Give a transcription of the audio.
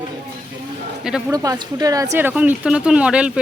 এটা পুরো 5 ফুটের আছে। এরকম নিত্য নতুন মডেল।